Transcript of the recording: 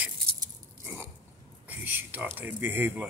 In case you thought they'd behave like